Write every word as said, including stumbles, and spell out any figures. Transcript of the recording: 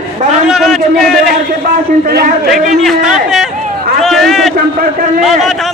हम लोग आ चुके हैं के पास इंतजार कर लेकिन यहाँ पे जो है संपर्क कर ले। बाबा धाम।